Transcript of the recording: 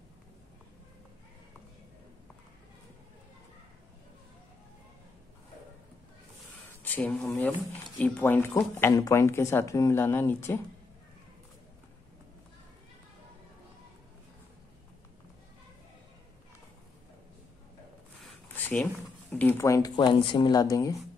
Same हमें अब ई point को एन पॉइंट के साथ भी मिलाना है नीचे। Same D point को एन से मिला देंगे।